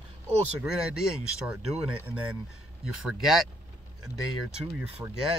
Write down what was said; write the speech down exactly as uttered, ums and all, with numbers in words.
Oh, it's a great idea. And you start doing it, and then you forget a day or two, you forget.